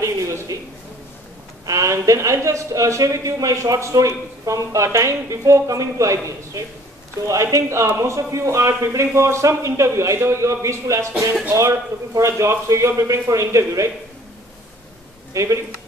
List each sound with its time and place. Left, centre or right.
0.0 s a sound: right
1.7 s a man's voice: right
15.3 s a man's voice: right